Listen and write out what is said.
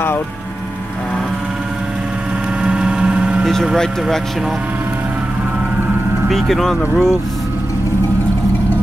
Loud. Here's your right directional beacon on the roof.